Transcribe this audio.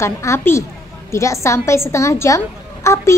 Api. Tidak sampai setengah jam, api